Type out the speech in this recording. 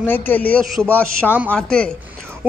के लिए सुबह शाम आते हैं।